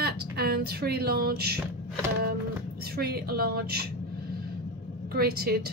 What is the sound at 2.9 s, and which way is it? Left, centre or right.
Speech, right.